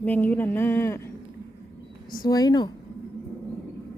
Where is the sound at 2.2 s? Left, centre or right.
Centre.